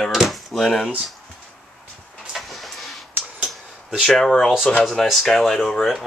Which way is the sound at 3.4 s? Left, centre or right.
Centre.